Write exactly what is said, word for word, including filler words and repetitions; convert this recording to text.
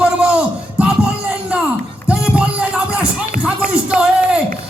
করব, তা বললেন না। তিনি বললেন আমরা সংখ্যাগরিষ্ঠ হয়ে।